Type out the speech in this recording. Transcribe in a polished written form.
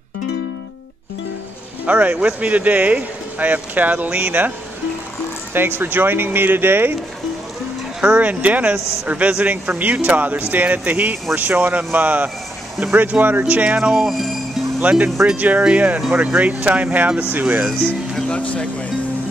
All right, with me today, I have Catalina. Thanks for joining me today. Her and Dennis are visiting from Utah. They're staying at the Heat, and we're showing them the Bridgewater Channel, London Bridge area, and what a great time Havasu is. I love Segway.